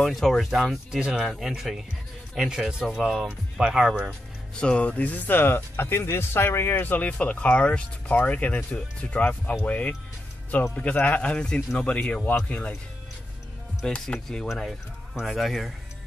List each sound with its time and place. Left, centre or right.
0.0 s speech: centre
4.6 s speech: centre
13.8 s speech: centre
14.5 s speech: centre